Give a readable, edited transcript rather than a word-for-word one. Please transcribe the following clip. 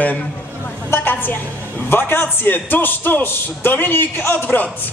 Wakacje. Wakacje, tuż, tuż, Dominik Odwrot.